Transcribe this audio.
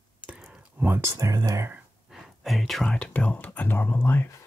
Once they're there, they try to build a normal life.